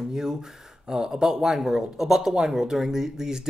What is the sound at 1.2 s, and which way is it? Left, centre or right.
Speech, centre.